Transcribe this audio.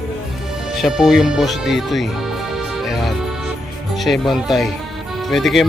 Siya po yung boss dito eh. Ayan. Siya yung bantay. Pwede kayo.